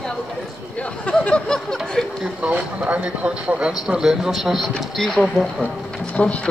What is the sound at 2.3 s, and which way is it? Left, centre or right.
Speech, right.